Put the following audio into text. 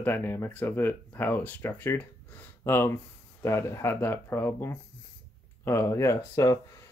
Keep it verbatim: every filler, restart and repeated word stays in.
Dynamics of it, how it's structured, um, that it had that problem. Uh, yeah, so.